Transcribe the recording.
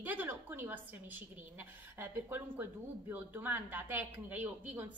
Condividetelo con i vostri amici green. Per qualunque dubbio o domanda tecnica io vi consiglio.